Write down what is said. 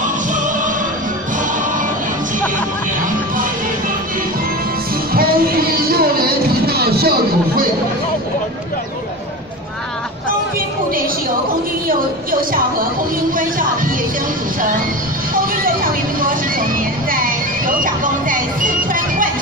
空军幼年学校校友会。空军部队是由空军幼校和空军官校毕业生组成。空军幼校于民国19年在由蒋公在四川万。